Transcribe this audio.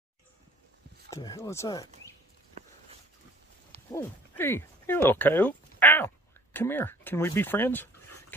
What the hell is that? Oh, hey, little coyote. Ow! Come here. Can we be friends?